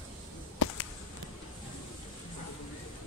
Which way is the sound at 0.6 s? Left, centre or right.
Left.